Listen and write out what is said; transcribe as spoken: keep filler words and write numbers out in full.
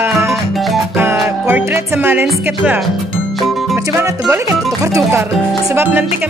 Uh, portrait sama landscape lah. Macam mana tuh? Boleh kan tukar-tukar? Sebab nanti kami